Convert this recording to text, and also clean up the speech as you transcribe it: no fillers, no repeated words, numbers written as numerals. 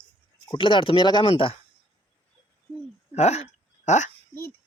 कुठलं झाड? तुम्ही याला काय म्हणता? हा हा.